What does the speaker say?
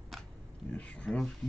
Yastrzemski.